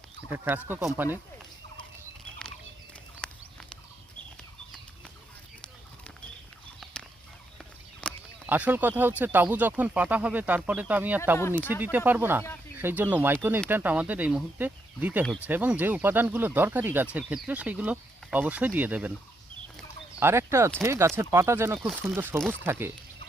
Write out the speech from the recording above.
এটা ট্রাস্কো কোম্পানির। আসল কথা হচ্ছে তাঁবু যখন পাতা হবে তারপরে তো আমি আর তাঁবুর নিচে দিতে পারবো না, সেই জন্য মাইক্রোনিউট্রিয়েন্ট আমাদের এই মুহূর্তে দিতে হচ্ছে এবং যে উপাদানগুলো দরকারি গাছের ক্ষেত্রে সেইগুলো অবশ্যই দিয়ে দেবেন। আর একটা আছে, গাছের পাতা যেন খুব সুন্দর সবুজ থাকে।